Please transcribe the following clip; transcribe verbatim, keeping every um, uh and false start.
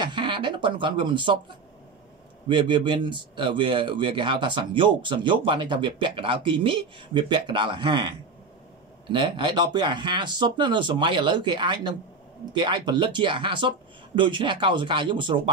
អាហារដែរ ប៉ុន្តែគ្រាន់វាមិនសុទ្ធ វាវាមានវាវាគេហៅថាសង្យោគ។ សង្យោគបានន័យថាវាពាក់កណ្ដាលគីមី វាពាក់កណ្ដាលអាហារណា។ ហើយដល់ពេលអាហារសុទ្ធនៅសម័យឥឡូវ គេអាចនឹងគេអាចផលិតជាអាហារសុទ្ធ ដូច្នេះកោសិកាយើងមកស្រូប។